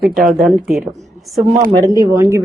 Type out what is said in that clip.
சாப்பிட்டால்தான் தீரும். சும்மா மருந்தை வாங்கி.